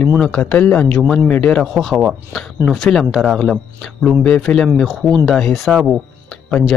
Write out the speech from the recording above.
فلمونه کتل، انجمن مې ډېره خوښه وه، نو فلم ته راغلم. ړومبی فلم مې خون دا حساب و.